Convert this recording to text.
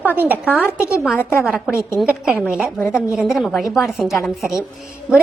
இந்த கார்த்திகை மாதத்துல வரக்கூடிய திங்கட்கிழமையில விரதம் இருந்து நம்ம வழிபாடு செஞ்சாலும் சரி,